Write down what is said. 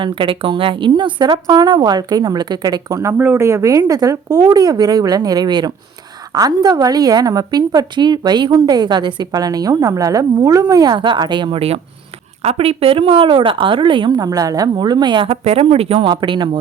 கிடைக்குங்க. இன்னும் சிறப்பான வாழ்க்கை நம்மளுக்கு கிடைக்கும். நம்மளுடைய வேண்டுதல் கூடிய விரைவில் நிறைவேறும். அந்த வழியை நம்ம பின்பற்றி வைகுண்ட ஏகாதசி பலனையும் நம்மளால் முழுமையாக அடைய முடியும். அப்படி பெருமாளோட அருளையும் நம்மளால் முழுமையாக பெற முடியும் அப்படின்னும்.